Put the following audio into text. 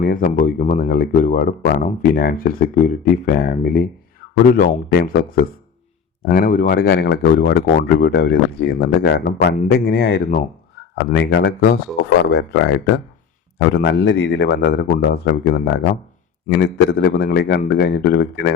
സംഭവിക്കുമ്പോൾ നിങ്ങളിലേക്ക് ഒരുപാട് പണം, financial security, family, ഒരു long time success, അങ്ങനെ ഒരുപാട് കാര്യങ്ങളൊക്കെ ഒരുപാട് കോൺട്രിബ്യൂട്ട് അവർ ഇതിൽ ചെയ്യുന്നുണ്ട്. കാരണം പണ്ട് എങ്ങനെയായിരുന്നു അതിനേക്കാളൊക്കെ so far better ആയിട്ട് അവർ നല്ല രീതിയിൽ ബന്ധത്തിന് കൊണ്ടുപോകാൻ ശ്രമിക്കുന്നുണ്ടാകാം. ഇങ്ങനെ ഇത്തരത്തിൽ ഇപ്പോൾ നിങ്ങളെ കണ്ടു കഴിഞ്ഞിട്ടൊരു വ്യക്തി.